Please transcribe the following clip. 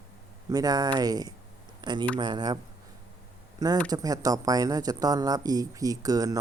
ไม่ได้ อันนี้มานะครับ น่าจะ patch ต่อไปน่าจะต้อนรับ EXP เกินเนาะ